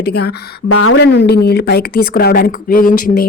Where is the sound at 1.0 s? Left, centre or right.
Left.